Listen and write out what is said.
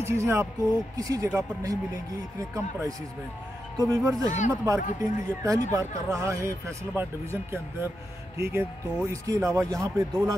चीज़ें आपको किसी जगह पर नहीं मिलेंगी इतने कम प्राइसेस में। तो व्यूअर्स, हिम्मत मार्केटिंग ये पहली बार कर रहा है फैसलाबाद डिवीज़न के अंदर, ठीक है। तो इसके अलावा यहाँ पे 2 लाख।